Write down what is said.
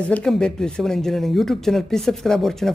Welcome back to Civil Engineering YouTube channel. Please subscribe our channel.